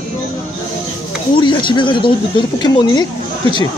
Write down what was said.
꼬리야, 집에 가자. 너도 포켓몬이니? 그치?